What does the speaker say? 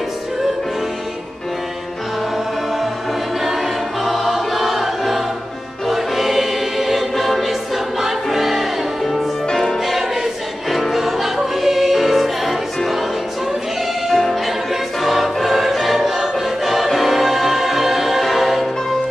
To me when I am all alone, or in the midst of my friends, there is an echo of peace that is calling to me and brings comfort and love without end.